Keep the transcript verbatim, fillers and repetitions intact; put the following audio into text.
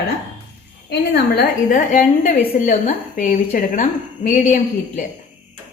ഇനി നമ്മൾ ഇത് രണ്ട് വിസിലൊന്ന് വേവിച്ചെടുക്കണം, മീഡിയം ഹീറ്റിൽ.